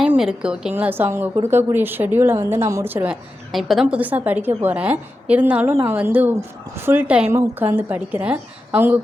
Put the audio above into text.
இருக்குது, ஓகேங்களா? ஸோ அவங்க கொடுக்கக்கூடிய ஷெட்யூலை வந்து நான் முடிச்சிடுவேன். நான் இப்போ தான் புதுசாக படிக்க போகிறேன். இருந்தாலும் நான் வந்து ஃபுல் டைமாக உட்காந்து படிக்கிறேன். அவங்க.